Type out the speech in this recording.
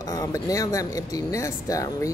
But now that I'm empty nester, I'm